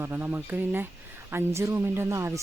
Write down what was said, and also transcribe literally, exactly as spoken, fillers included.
പറഞ്ഞു. നമുക്ക് പിന്നെ അഞ്ച് റൂമിന്റെ ഒന്നും ആവശ്യം.